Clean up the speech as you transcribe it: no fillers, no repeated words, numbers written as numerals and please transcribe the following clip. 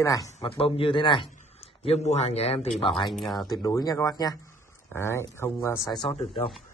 Này, mặt bông như thế này. Riêng mua hàng nhà em thì bảo hành tuyệt đối nha các bác nhé. Đấy, không sai sót được đâu.